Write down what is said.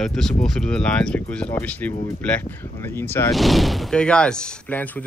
Noticeable through the lines because it obviously will be black on the inside. Okay guys, plans for